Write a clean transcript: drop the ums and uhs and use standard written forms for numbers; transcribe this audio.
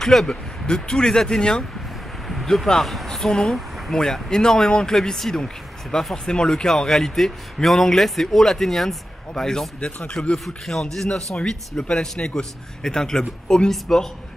Club de tous les Athéniens, de par son nom. Bon, il y a énormément de clubs ici, donc c'est pas forcément le cas en réalité, mais en anglais c'est All Athenians. Par exemple, d'être un club de foot créé en 1908, le Panathinaikos est un club omnisport.